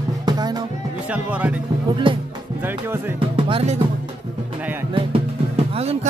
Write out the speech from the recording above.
काय नाव? विशाल बोराडे. कुठले? जळके वसे. मारले का मग? नाही. नाही. अजून काय?